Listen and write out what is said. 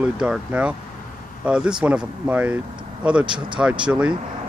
Really dark now. This is one of my other Thai chili.